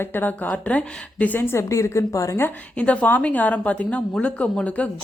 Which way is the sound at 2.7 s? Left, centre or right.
Centre.